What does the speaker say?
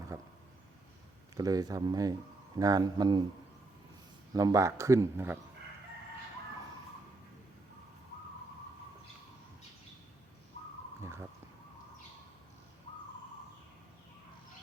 นะครับ ก็เลยทำให้งานมัน ลำบากขึ้นนะครับ นี่ครับ